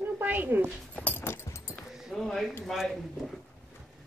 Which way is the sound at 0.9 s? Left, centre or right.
Left.